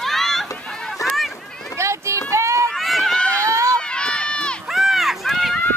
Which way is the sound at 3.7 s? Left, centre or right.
Centre.